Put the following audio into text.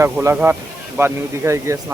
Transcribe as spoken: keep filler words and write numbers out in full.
ঘোলাঘাট বা নিউ দীঘায় গিয়ে স্নান।